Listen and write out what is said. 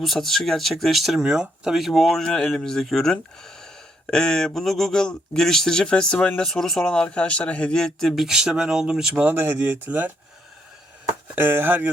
Bu satışı gerçekleştirmiyor. Tabii ki bu orijinal elimizdeki ürün. Bunu Google Geliştirici Festivali'nde soru soran arkadaşlara hediye etti. Bir kişi de ben olduğum için bana da hediye ettiler. Her yıl.